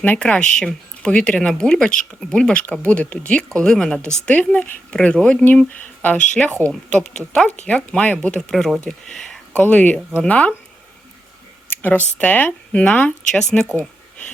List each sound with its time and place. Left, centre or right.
0.2 s speech: centre
4.3 s speech: left
6.6 s speech: centre
9.6 s speech: left
11.7 s a sound: left
12.2 s speech: left